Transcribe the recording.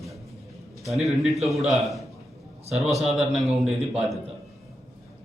కానీ రెండిట్లో కూడా సర్వసాధారణంగా ఉండేది బాధ్యత.